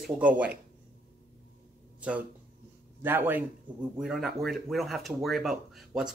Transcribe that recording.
Will go away. So that way we don't have to worry about what's